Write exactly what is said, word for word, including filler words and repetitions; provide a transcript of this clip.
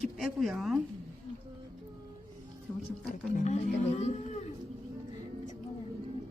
빼고요. 저걸 좀 닦아내면.